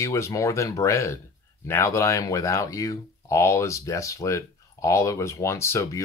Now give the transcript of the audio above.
You is more than bread. Now that I am without you, all is desolate. All that was once so beautiful.